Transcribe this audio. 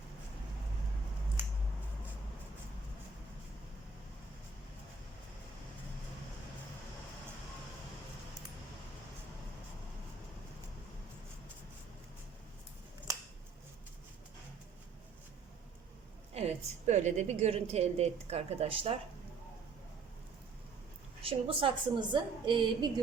Evet, böyle de bir görüntü elde ettik arkadaşlar. Şimdi bu saksımızı bir gün